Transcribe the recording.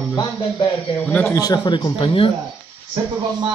Vandenberg, Guardate chi c'è a fare compagnia.